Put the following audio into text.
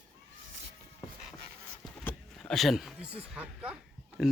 আসেন।